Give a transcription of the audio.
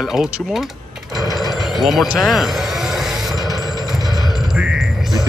Oh, two more? One more time.